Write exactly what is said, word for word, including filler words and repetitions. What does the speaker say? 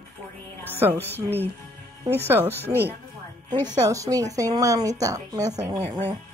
So sleep. Me so sleep. Me so sleep. Say, mommy, stop messing with me.